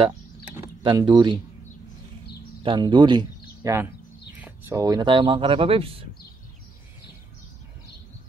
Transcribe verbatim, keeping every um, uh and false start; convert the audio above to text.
Tandoori. Tanduli. Yan. So, uwi na tayo mga karepa babes.